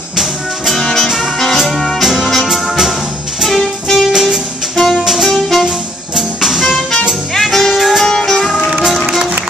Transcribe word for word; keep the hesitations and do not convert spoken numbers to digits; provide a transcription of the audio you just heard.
(no speech)